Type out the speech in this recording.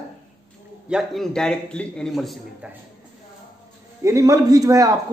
या indirectly animal से मिलता है। एनिमल भी जो है आपको।